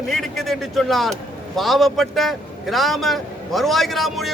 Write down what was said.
நீடிக்குது என்று சொன்னால் பாவப்பட்ட கிராம வருவாய் கிராம.